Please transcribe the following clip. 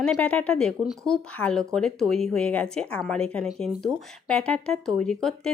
এখানে ব্যাটারটা দেখুন খুব ভালো করে তৈরি হয়ে গেছে। আমার এখানে কিন্তু ব্যাটারটা তৈরি করতে